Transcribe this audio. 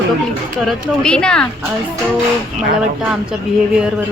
Photo click करत नव्हते. So मला वाटतं आमच्या बिहेवियरवरून.